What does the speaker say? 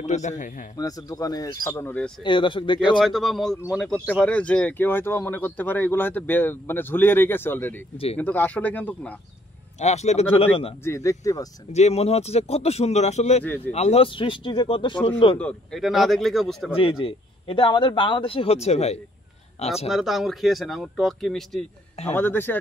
দেখাই, হ্যাঁ, মনে হচ্ছে দোকানে সাজানো রয়েছে। এই দর্শক দেখতে কেউ হয়তো বা মনে করতে পারে যে, কেউ হয়তো বা মনে করতে পারে এগুলো হয়তো মানে ঝুলিয়ে রেখেছে অলরেডি, কিন্তু আসলে কিন্তু না, আসলে এটা ঝুলানো না। জি, দেখতে পাচ্ছেন যে মনে হচ্ছে যে কত সুন্দর, আসলে আল্লাহর সৃষ্টি যে কত সুন্দর, এটা না দেখলে কেউ বুঝতে পারবে না। জি জি, এটা আমাদের বাংলাদেশে হচ্ছে ভাই। আচ্ছা, আপনারা তো আঙুর খেয়েছেন, আঙুর টক কি মিষ্টি আমাদের দেশে।